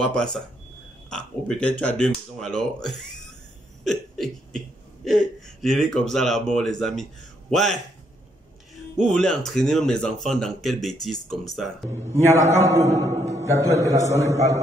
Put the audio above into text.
Vois pas ça. Ah, ou peut-être tu as deux maisons alors. J'ai comme ça là-bas, les amis. Ouais. Vous voulez entraîner même les enfants dans quelle bêtise comme ça? Nyalakambo, gâteau international.